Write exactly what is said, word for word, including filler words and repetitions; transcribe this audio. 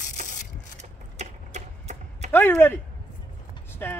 Are you ready? Stand.